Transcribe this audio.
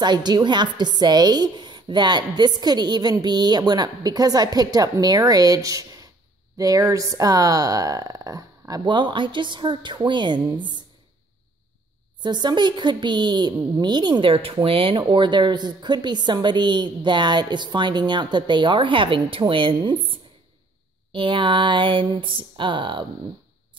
I do have to say that this could even be because I picked up marriage, there's, well, I just heard twins. So somebody could be meeting their twin, or there could be somebody that is finding out that they are having twins. And